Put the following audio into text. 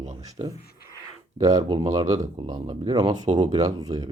Kullanışlı. Değer bulmalarda da kullanılabilir ama soru biraz uzayabilir.